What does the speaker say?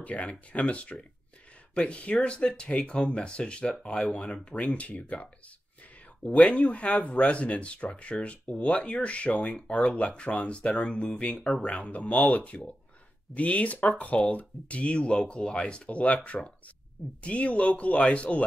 Organic chemistry. But here's the take-home message that I want to bring to you guys. When you have resonance structures, what you're showing are electrons that are moving around the molecule. These are called delocalized electrons. Delocalized